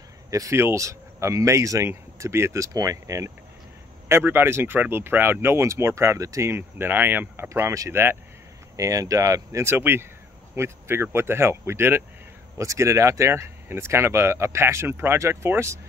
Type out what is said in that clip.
It feels amazing to be at this point, and everybody's incredibly proud. No one's more proud of the team than I am, I promise you that. And so we figured, what the hell, we did it. Let's get it out there. And it's kind of a passion project for us.